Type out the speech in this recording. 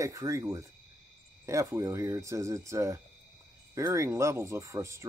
Agree with Halfwheel here. It says it's varying levels of frustration.